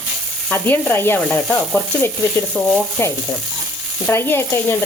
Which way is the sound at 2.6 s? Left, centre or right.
Centre.